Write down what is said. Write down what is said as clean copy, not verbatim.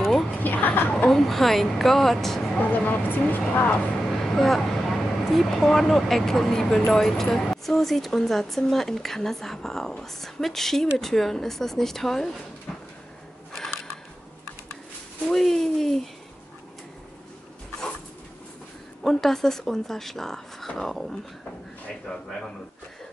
Ja. Oh mein Gott. Das ist aber auch ziemlich brav. Ja, die Porno-Ecke, liebe Leute. So sieht unser Zimmer in Kanazawa aus. Mit Schiebetüren. Ist das nicht toll? Ui. Und das ist unser Schlafraum.